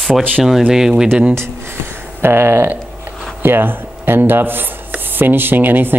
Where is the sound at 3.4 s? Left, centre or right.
Right.